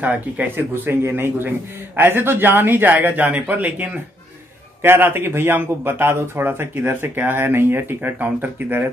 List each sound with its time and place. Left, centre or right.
0.0 s speech: right
0.6 s speech: right
4.8 s speech: right
6.7 s speech: right
7.2 s speech: right